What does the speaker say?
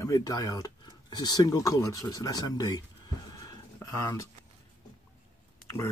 Diode. This is single coloured, so it's an SMD. And where